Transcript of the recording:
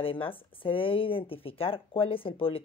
Además, se debe identificar cuál es el público.